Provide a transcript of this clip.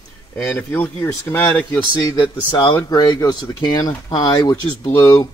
And if you look at your schematic, you'll see that the solid gray goes to the CAN high, which is blue.